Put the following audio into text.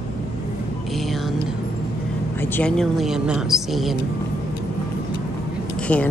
And I genuinely am not seeing candy.